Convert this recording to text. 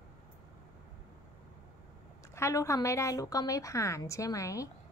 ถ้าลูกทำไม่ได้ลูกก็ไม่ผ่านใช่ไหม?